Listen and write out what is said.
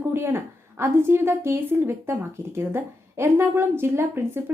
കൂടിയാണ് അതിജീവിത കേസിൽ വ്യക്തമാക്കിയിരിക്കുന്നത്. എറണാകുളം ജില്ലാ പ്രിൻസിപ്പൽ